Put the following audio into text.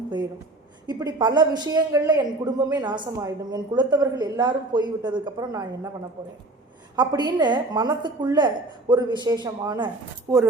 போயிடும். இப்படி பல விஷயங்களில் என் குடும்பமே நாசமாயிடும். என் குலத்தவர்கள் எல்லாரும் போய்விட்டதுக்கப்புறம் நான் என்ன பண்ண போகிறேன் அப்படின்னு மனத்துக்குள்ள ஒரு விசேஷமான ஒரு